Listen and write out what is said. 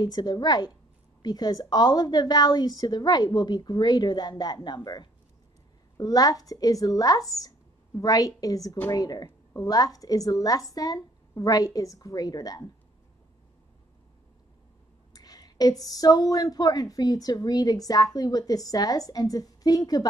To the right, because all of the values to the right will be greater than that number. Left is less, right is greater. Left is less than, right is greater than. It's so important for you to read exactly what this says and to think about.